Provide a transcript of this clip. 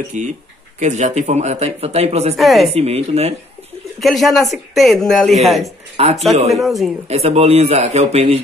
Aqui. Quer dizer, já tem forma, já tá em processo de crescimento, né? Que ele já nasce tendo, né, aliás. É. Aqui, só que ó, menorzinho. Essa bolinha aqui é o pênis.